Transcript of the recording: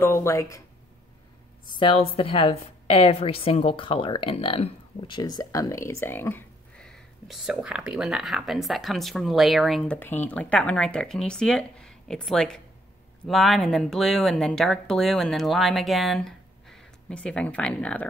Like cells that have every single color in them, which is amazing. I'm so happy when that happens. That comes from layering the paint, like that one right there. Can you see it? It's like lime and then blue and then dark blue and then lime again. Let me see if I can find another.